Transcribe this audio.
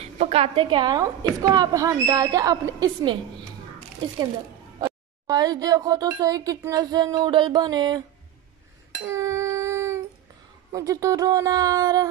पकाते क्या रहा हूँ इसको आप हम डालते हैं अपने इसमें, इसके अंदर। गाइस देखो तो सही कितने से नूडल बने। मुझे तो रोना आ रहा।